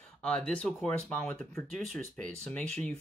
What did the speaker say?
This will correspond with the producers page, so make sure you